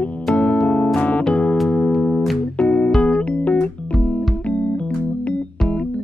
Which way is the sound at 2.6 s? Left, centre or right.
Left.